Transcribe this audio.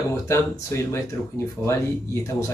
¿Cómo están? Soy el maestro Eugenio Favalli y estamos